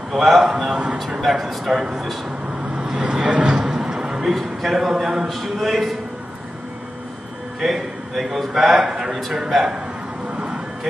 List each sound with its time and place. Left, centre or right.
0.1 s a man's voice: centre
0.5 s a man's voice: centre
1.2 s a man's voice: centre; by 3.5 s right
3.5 s a sound: centre
4.4 s a man's voice: centre
7.6 s a man's voice: centre
8.8 s a man's voice: centre